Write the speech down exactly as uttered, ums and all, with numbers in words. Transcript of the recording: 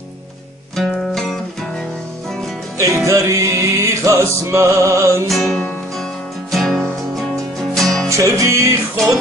ای دریغ از من که بی خود.